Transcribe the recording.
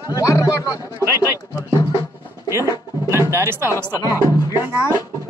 Water bottle. Right right. ఏది నేను దారిస్తా వస్తాను.